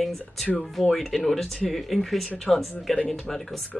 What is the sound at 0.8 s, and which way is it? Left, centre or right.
Speech, centre.